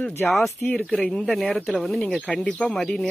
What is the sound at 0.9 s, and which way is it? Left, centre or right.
Speech, left.